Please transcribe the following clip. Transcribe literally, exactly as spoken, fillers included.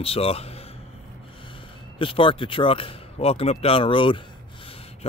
So just parked the truck, walking up down the road.